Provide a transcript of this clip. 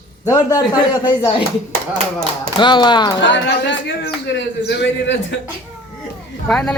જોરદાર તાળીઓ થઈ જાય. વાહ વાહ. રાધા કેમ એમ કરે છે? ઝવેરી રાધા. ફાઇનલી.